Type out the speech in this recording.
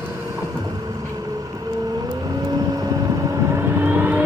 (no speech)